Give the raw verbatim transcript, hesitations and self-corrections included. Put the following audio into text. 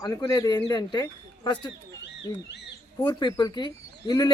అనుకునేది ఏంటంటే, first poor పీపుల్కి ఇల్లు.